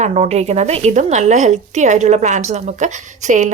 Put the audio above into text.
കണ്ടുകൊണ്ടിരിക്കുന്നത്. ഇതും നല്ല ഹെൽത്തി ആയിട്ടുള്ള പ്ലാന്റ്സ് നമുക്ക് സെയിലിന്.